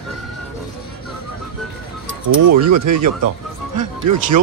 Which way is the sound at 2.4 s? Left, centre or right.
Right.